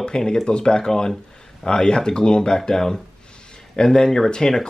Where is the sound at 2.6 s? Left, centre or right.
Centre.